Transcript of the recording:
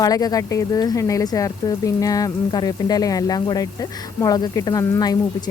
സവാളയൊക്കെ കട്ട് ചെയ്ത് എണ്ണയിൽ ചേർത്ത് പിന്നെ കറിവേപ്പിന്റെ ഇലയും എല്ലാം കൂടെ ഇട്ട് മുളകൊക്കെ ഇട്ട് നന്നായി മൂപ്പിച്ച്.